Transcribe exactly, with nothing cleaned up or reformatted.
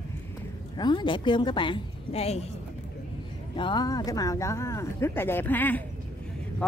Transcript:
Đó, đẹp ghê không các bạn? Đây. Đó, cái màu đó rất là đẹp ha.